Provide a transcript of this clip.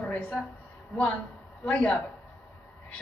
Horeysa waan la yaabay.